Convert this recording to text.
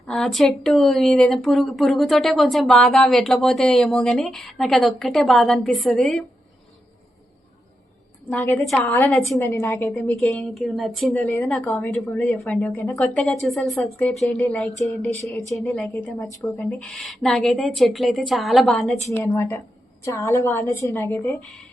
చెట్టు ఏదైనా పురుగుతోటే కొంచెం బాధ, అవి ఎట్లా పోతే ఏమో కానీ నాకు అది ఒక్కటే బాధ అనిపిస్తుంది. నాకైతే చాలా నచ్చిందండి. నాకైతే మీకు ఏం నచ్చిందో లేదో నా కామెంట్ రూపంలో చెప్పండి, ఓకేనా? కొత్తగా చూసారు సబ్స్క్రైబ్ చేయండి, లైక్ చేయండి, షేర్ చేయండి. లైక్ అయితే మర్చిపోకండి. నాకైతే చెట్లు అయితే చాలా బాగా నచ్చినాయి అనమాట, చాలా బాగా నచ్చినాయి నాకైతే.